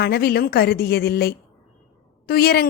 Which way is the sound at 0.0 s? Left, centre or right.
Left.